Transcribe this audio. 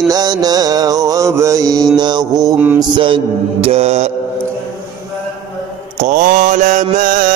وبينهم سدا. قال ما.